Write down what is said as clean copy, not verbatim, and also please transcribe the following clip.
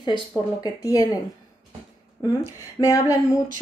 Por lo que tienen. Me hablan mucho.